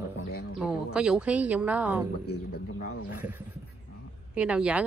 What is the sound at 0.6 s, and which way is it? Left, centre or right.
Speech, centre.